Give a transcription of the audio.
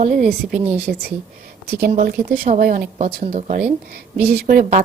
বলের রেসিপি নিয়ে এসেছি। চিকেন বল খেতে সবাই অনেক পছন্দ করেন, বিশেষ করে।